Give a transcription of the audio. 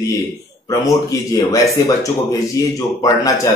Promote कीजिए, वैसे बच्चों को भेजिए जो पढ़ना चाहते।